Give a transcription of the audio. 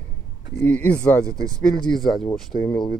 И сзади, то есть спереди и сзади, вот что я имел в виду.